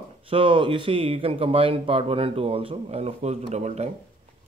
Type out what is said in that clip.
So you see, you can combine part 1 and 2 also, and of course do double time.